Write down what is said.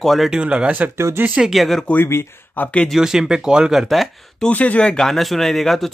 Caller tune लगा सकते हो, जिससे कि अगर कोई भी आपके जियो सिम पे कॉल करता है तो उसे जो है गाना सुनाई देगा। तो।